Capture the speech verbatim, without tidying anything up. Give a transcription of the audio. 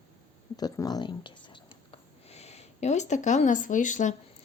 Тут маленьке зернятко. І ось така в нас вийшла.